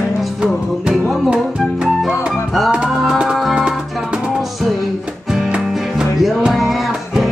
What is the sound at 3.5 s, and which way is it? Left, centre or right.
Music, centre.